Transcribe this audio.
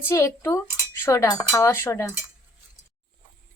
একটু সোডা, খাওয়ার সোডা।